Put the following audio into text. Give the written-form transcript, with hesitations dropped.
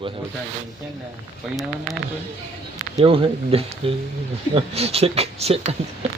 એવું હે. સેકન્ડ.